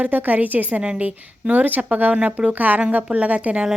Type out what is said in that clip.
Curry చేశానండి. నోరు చప్పగా ఉన్నప్పుడు కారంగా పుల్లగా తినాలని.